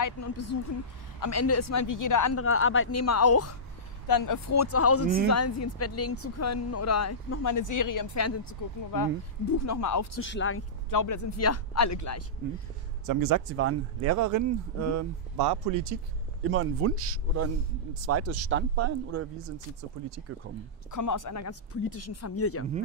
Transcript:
Und besuchen. Am Ende ist man wie jeder andere Arbeitnehmer auch dann froh, zu Hause zu sein, sich ins Bett legen zu können oder nochmal eine Serie im Fernsehen zu gucken oder ein Buch nochmal aufzuschlagen. Ich glaube, da sind wir alle gleich. Sie haben gesagt, Sie waren Lehrerin. War Politik immer ein Wunsch oder ein zweites Standbein oder wie sind Sie zur Politik gekommen? Ich komme aus einer ganz politischen Familie.